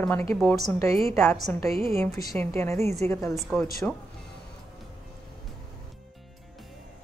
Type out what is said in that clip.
మనకి బోర్డ్స్ ఉంటాయి, ట్యాప్స్ ఉంటాయి, ఏం ఫిష్ ఏంటి అనేది ఈజీగా తెలుసుకోవచ్చు.